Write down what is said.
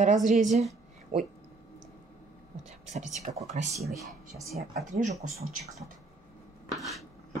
Разрезе. Ой, вот, посмотрите, какой красивый. Сейчас я отрежу кусочек тут.